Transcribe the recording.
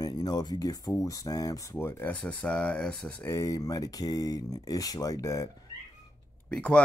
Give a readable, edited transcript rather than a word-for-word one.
You know, if you get food stamps, what, SSI, SSA, Medicaid, and ish like that, be quiet.